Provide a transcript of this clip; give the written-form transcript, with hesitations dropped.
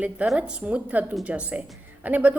એટલે તરત સ્મૂથ થતું જશે અને બધું.